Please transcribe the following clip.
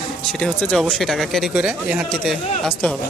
সেটি হচ্ছে যে অবশ্যই টাকা ক্যারি করে এই হাটটিতে আসতে হবে।